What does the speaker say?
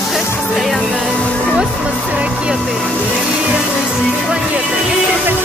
Постоянно космос, ракеты и планеты. Если вы